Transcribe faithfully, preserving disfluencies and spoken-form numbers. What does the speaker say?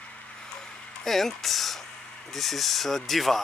And this is uh, Diva.